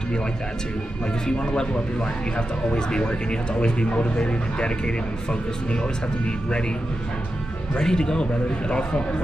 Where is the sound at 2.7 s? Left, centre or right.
Left.